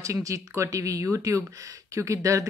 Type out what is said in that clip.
Watching Jeet Kaur TV YouTube, क्योंकि दर्द।